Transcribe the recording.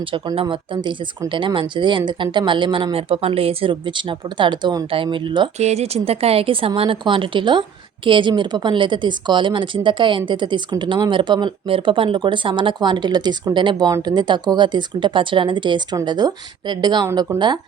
ఉంచకుండా మొత్తం తీసేసుకుంటేనే మంచిది. ఎందుకంటే మళ్ళీ మనం మిరప పండ్లు వేసి రుబ్బిచ్చినప్పుడు తడుతూ ఉంటాయి మిల్లులో. కేజీ చింతకాయకి సమాన క్వాంటిటీలో కేజీ మిరప పండ్లు అయితే తీసుకోవాలి. మన చింతకాయ ఎంతైతే తీసుకుంటున్నామో మిరప పండ్లు కూడా సమాన క్వాంటిటీలో తీసుకుంటేనే బాగుంటుంది. తక్కువగా తీసుకుంటే పచ్చడి అనేది టేస్ట్ ఉండదు. రెడ్గా ఉండకుండా.